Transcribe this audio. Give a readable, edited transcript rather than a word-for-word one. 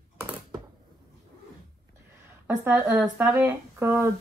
Està bé que.